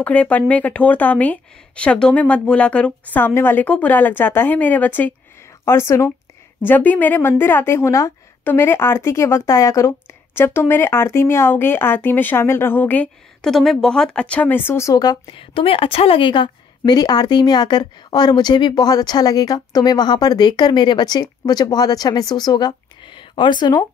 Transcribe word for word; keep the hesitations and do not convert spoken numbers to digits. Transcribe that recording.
उखड़ेपन में, कठोरता में, शब्दों में मत बोला करो, सामने वाले को बुरा लग जाता है मेरे बच्चे। और सुनो, जब भी मेरे मंदिर आते हो ना तो मेरे आरती के वक्त आया करो। जब तुम मेरे आरती में आओगे, आरती में शामिल रहोगे तो तुम्हें बहुत अच्छा महसूस होगा, तुम्हें अच्छा लगेगा मेरी आरती में आकर, और मुझे भी बहुत अच्छा लगेगा तुम्हें वहाँ पर देखकर मेरे बच्चे, मुझे बहुत अच्छा महसूस होगा। और सुनो।